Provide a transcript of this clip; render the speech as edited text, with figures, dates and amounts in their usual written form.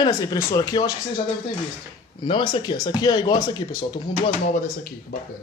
Essa impressora aqui, eu acho que vocês já devem ter visto. Não essa aqui, essa aqui é igual essa aqui, pessoal. Tô com duas novas dessa aqui, que bacana.